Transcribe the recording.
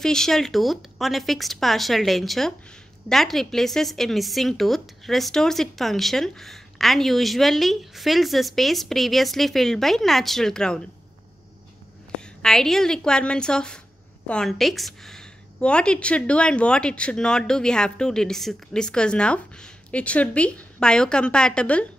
Artificial tooth on a fixed partial denture that replaces a missing tooth, restores its function and usually fills the space previously filled by natural crown. Ideal requirements of Pontics, what it should do and what it should not do, we have to discuss now. It should be biocompatible.